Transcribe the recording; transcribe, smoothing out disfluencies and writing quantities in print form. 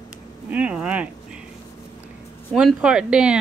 All right. One part down.